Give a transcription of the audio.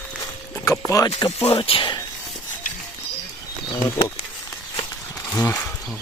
Копать, копать.